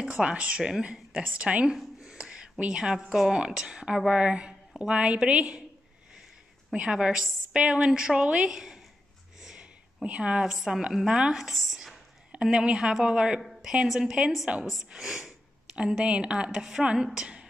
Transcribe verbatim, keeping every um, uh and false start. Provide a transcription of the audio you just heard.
Classroom this time. We have got our library, we have our spelling trolley, we have some maths, and then we have all our pens and pencils. And then at the front,